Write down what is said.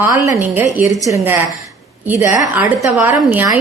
ஹால்ல நீங்க எரிச்சிருங்க. இத அடுத்த வாரம்.